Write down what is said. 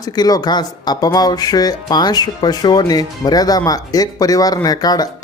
Kilo ઘાસ આપવામાં આવશે. પાંચ પશુઓની મર્યાદામાં એક પરિવારને કાર્ડ.